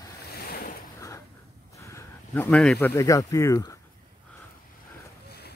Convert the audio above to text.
Not many, but they got a few.